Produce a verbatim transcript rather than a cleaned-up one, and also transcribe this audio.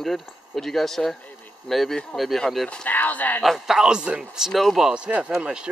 What'd you guys say? Maybe. Maybe, maybe a hundred. A thousand! A thousand snowballs. Yeah, I found my shirt.